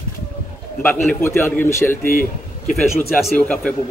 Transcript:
M pa konnen kote André Michel te ye, ki fè jodi a se yo k ap fè.